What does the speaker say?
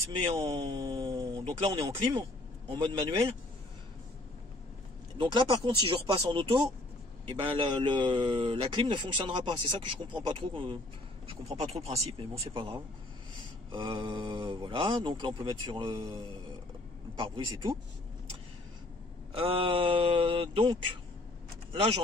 Se met en... Donc là, on est en clim, en mode manuel. Donc là, par contre, si je repasse en auto, eh ben, la clim ne fonctionnera pas. C'est ça que je comprends pas trop. Je comprends pas trop le principe, mais bon, c'est pas grave. Voilà, donc là, on peut mettre sur le pare-brise et tout. Donc là,